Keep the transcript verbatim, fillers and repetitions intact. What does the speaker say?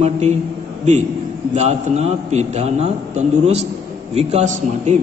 માટે, બે, દાંતના પેઢાના તંદુરસ્ત વિકાસ માટે.